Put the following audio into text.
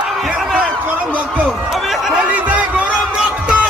দেবদার চরম ভক্ত, কলিজায় গরম রক্ত।